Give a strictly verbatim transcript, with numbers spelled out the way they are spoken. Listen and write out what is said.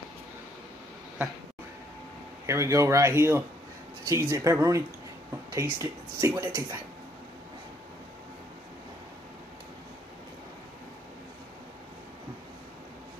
Here we go right here. It's cheese and pepperoni. Taste it and see what it tastes like.